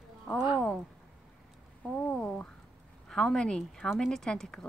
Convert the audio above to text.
Oh. Oh. How many? How many tentacles?